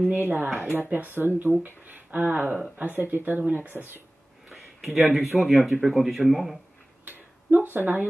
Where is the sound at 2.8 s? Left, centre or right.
Right.